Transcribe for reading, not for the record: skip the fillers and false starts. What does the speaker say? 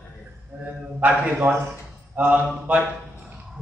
Battery is gone. But